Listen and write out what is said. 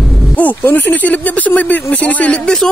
Oh, ano sinisilip niya, bes? May sinisilip, bes, oh.